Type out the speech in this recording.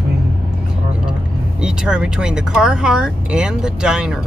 You turn between the Carhartt and the diner.